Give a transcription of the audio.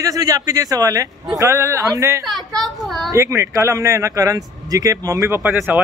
तेजस्वी जी, आपके लिए सवाल है। कल हमने, एक मिनट, कल हमने है ना करण जी के मम्मी पापा से सवाल।